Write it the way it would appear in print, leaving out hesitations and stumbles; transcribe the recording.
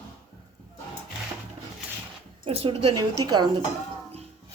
சுடு தண்ணி ஊற்றி கலந்துக்கணும்.